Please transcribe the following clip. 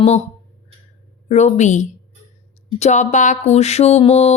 রবি। জবা কুসুম।